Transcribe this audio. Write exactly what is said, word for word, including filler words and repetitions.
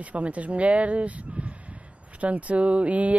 Principalmente as mulheres, portanto, e.